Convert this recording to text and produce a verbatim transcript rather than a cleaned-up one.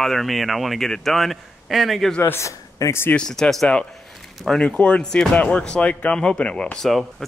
Bothering me and I want to get it done, and it gives us an excuse to test out our new cord and see if that works like I'm hoping it will. So let's